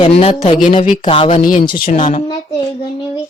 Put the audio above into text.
ఎన్న తగినవి కావని ఎంచుచున్నాను. ఎన్న తగినవి.